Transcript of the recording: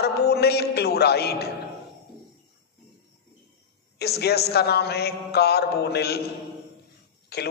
Carbonyl chloride, इस gas का नाम है कार्बोनिल।